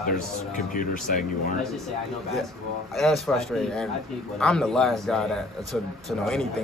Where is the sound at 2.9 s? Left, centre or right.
Centre.